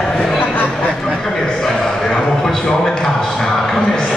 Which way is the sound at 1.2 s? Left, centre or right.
Centre.